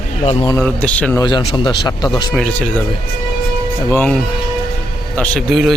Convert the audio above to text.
লালমোহনের উদ্দেশ্যে নৌযান সন্ধ্যা 7টা 10 মিনিটে ছেড়ে যাবে এবং তারশিপ 2 রয়েছে।